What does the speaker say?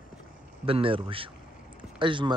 بالنرويج. أجمل.